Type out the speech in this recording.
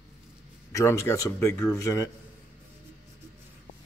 Drum's got some big grooves in it.